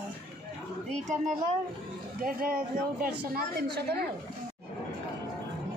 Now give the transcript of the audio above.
ଦୁଇଟା ନେଲେ ଯେଉଁ 150 ନା 300 ଦେବେ ଆଉ।